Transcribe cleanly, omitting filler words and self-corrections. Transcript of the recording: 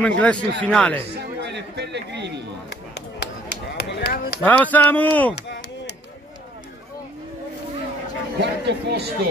Inglesso in finale. Samuele Pellegrini. Bravo Samu! Quarto posto.